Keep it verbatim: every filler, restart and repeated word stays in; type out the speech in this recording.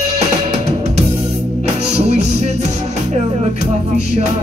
So he sits in the coffee shop.